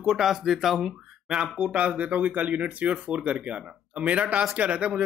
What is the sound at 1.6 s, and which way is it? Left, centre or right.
Speech, right.